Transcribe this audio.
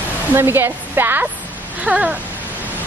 Let me guess, bass?